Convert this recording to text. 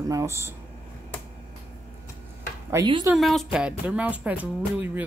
Mouse. I use their mouse pad. Their mouse pad's really, really